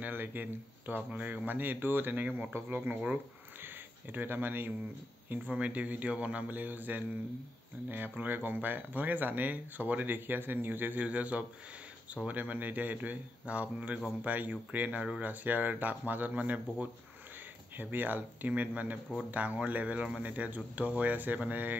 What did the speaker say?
Again. তো আপোনালোকে মানে এইটো তেনেকৈ মট' ভ্লগ নকৰোঁ, এইটো এটা মানে ইনফৰ্মেটিভ ভিডিঅ' বনাম বুলি যেন মানে আপোনালোকে গম পায়, আপোনালোকে জানেই, চবতে দেখি আছে নিউজে চিউজে চবতে মানে এতিয়া সেইটোৱে। আৰু আপোনালোকে গম পায় ইউক্ৰেইন আৰু ৰাছিয়াৰ মাজত মানে বহুত হেভি আল্টিমেট মানে বহুত ডাঙৰ লেভেলৰ মানে এতিয়া যুদ্ধ হৈ আছে মানে।